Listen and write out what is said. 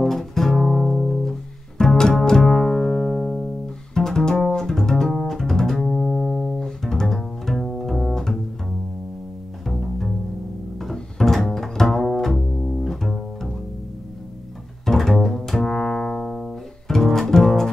(no speech)